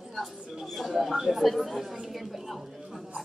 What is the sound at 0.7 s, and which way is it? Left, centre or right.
A woman's voice, centre.